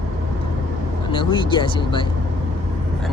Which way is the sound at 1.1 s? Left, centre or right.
Centre.